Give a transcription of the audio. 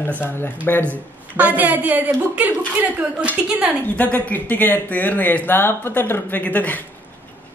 സാധനല്ലേ, ബാഡ്ജ്. അതെ അതെ അതെ, ബുക്കിലൊക്കെ ഒട്ടിക്കുന്നതാണ്. ഇതൊക്കെ കിട്ടിക്കഴിഞ്ഞാൽ തീർന്നു കഴിച്ചു. 48 റുപ്യക്ക് ഇതൊക്കെ.